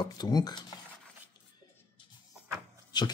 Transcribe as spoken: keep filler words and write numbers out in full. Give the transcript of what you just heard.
Kaptunk. Csak.